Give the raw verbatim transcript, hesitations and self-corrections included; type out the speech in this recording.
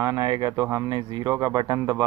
आएगा तो हमने ज़ीरो का बटन दबा।